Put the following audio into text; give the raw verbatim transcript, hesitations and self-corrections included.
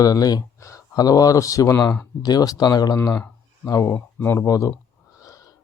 ಹಲವಾರು ಶಿವನ ದೇವಸ್ಥಾನಗಳನ್ನು ನಾವು ನೋಡ್ಬೋದು.